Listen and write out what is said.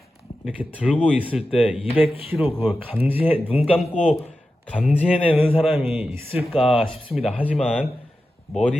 이렇게 들고 있을 때 200kg 그걸 눈 감고 감지해내는 사람이 있을까 싶습니다. 하지만 머리